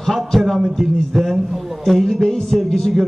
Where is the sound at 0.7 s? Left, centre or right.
Centre.